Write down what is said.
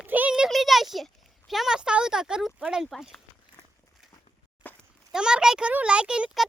ફીણ નીકળી જાય છે. ફેમસ થવું તો કરવું જ પડે ને પાછું. તમારે કઈ ખરું? લાઈક નથી.